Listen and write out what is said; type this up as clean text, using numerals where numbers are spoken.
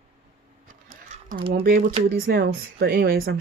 I won't be able to with these nails. But anyways, I'm